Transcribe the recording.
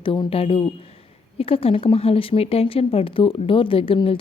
ఉంటాడు. ఇక కనక మహాలక్ష్మి టెన్షన్ పడుతూ డోర్ దగ్గర.